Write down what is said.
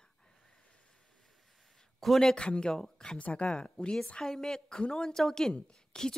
구원의 감격, 감사가 우리의 삶의 근원적인 기준.